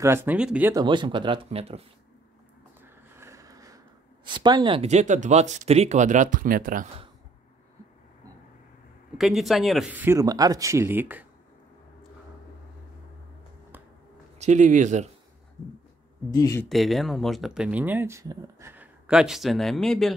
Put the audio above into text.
Прекрасный вид, где-то 8 квадратных метров. Спальня где-то 23 квадратных метра. Кондиционер фирмы Arçelik. Телевизор DigiTV, ну, можно поменять. Качественная мебель.